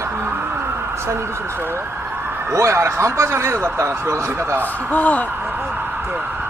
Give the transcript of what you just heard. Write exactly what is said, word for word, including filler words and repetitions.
下にいる人でしょ。おい、あれ半端じゃねえぞ。だってあの広がり方。すごい。やばいって。